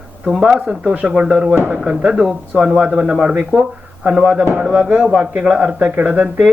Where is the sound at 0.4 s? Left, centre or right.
Centre; by 5.4 s right.